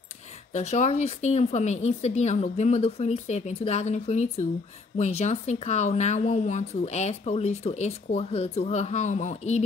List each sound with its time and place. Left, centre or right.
0.5 s speech: left